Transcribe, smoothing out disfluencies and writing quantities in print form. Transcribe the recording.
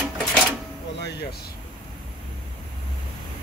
Kolay gelsin.